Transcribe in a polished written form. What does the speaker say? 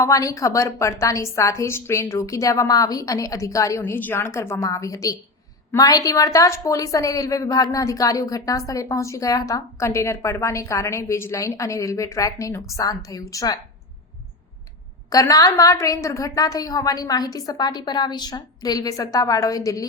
હોવાની ખબર પડતાની સાથે જ ટ્રેન રોકી દેવામાં આવી અને અધિકારીઓને જાણ કરવામાં આવી હતી. માહિતી મળતા જ પોલીસ અને રેલવે વિભાગના અધિકારીઓ ઘટના સ્થળે પહોંચી ગયા હતા. કન્ટેનર પડવાને કારણે વીજ લાઇન અને રેલવે ટ્રેકને નુકસાન થયું છે. કરનાલમાં ટ્રેન દુર્ઘટના થઈ હોવાની માહિતી સપાટી પર આવી છે. રેલવે સત્તાવાળાઓએ દિલ્હી